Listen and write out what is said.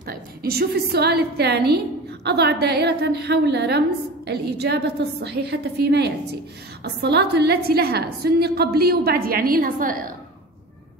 طيب نشوف السؤال الثاني. أضع دائرة حول رمز الإجابة الصحيحة فيما يأتي. الصلاة التي لها سنة قبلي وبعدي، يعني لها.